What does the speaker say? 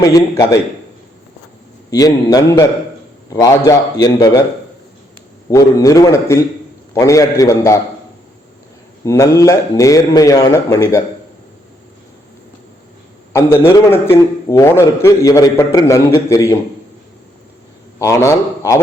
நேர்மையின் கதை. என் நண்பர் ராஜா என்பவர் ஒரு நிறுவனத்தில் பணியாற்றி வந்தார். நல்ல நேர்மையான மனிதர். அந்த நிறுவனத்தின் ஓனருக்கு இவரை பற்றி நன்கு தெரியும். ஆனால்.